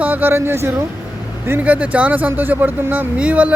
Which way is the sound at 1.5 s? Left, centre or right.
Right.